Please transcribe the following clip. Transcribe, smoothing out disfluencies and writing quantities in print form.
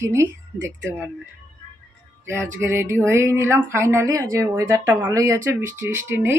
কিনি দেখতে পারবে। যে আজকে রেডি হয়েই নিলাম ফাইনালি। আজ ওয়েদারটা ভালোই আছে, বৃষ্টি বৃষ্টি নেই।